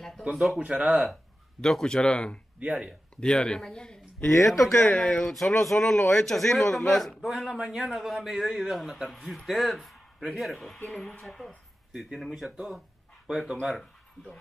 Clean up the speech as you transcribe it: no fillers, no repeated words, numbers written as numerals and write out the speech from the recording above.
Con 2 cucharadas. 2 cucharadas. Diarias. Diaria. Y esto que solo lo echa así, dos en la mañana, dos a mediodía y dos en la tarde. Si usted prefiere, pues. Tiene mucha tos. Si tiene mucha tos, puede tomar. Dos.